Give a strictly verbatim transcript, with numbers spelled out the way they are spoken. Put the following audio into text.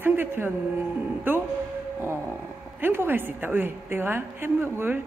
상대편도 어, 행복할 수 있다. 왜? 내가 행복을.